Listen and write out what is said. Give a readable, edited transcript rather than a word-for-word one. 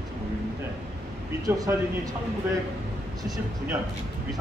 모르겠는데 위쪽 사진이 1979년.